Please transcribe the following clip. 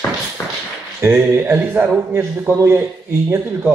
Eliza również wykonuje i nie tylko